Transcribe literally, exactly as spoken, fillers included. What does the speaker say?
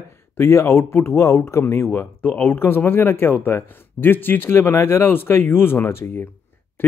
तो ये आउटपुट हुआ, आउटकम नहीं हुआ। तो आउटकम समझ गए ना क्या होता है, जिस चीज़ के लिए बनाया जा रहा है उसका यूज़ होना चाहिए।